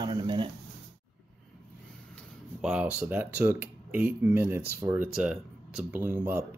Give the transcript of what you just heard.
In a minute. Wow, so that took 8 minutes for it to bloom up.